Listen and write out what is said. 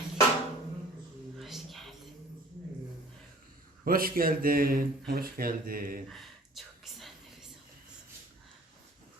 Hoş geldin. Hoş geldin. Hoş geldin. Çok güzel nefes alıyorsun.